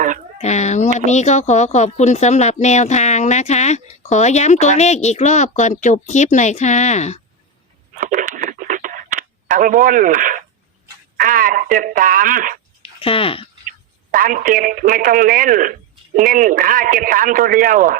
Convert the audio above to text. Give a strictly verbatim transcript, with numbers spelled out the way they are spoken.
ค่ะ งวดนี้ก็ขอขอบคุณสำหรับแนวทางนะคะ ขอย้ำตัวเลขอีกรอบก่อนจบคลิปหน่อยค่ะ ข้างบนห้าเจ็ดสาม ค่ะ สามเจ็ดไม่ต้องเน้น เน้นห้าเจ็ดสามตัวเดียว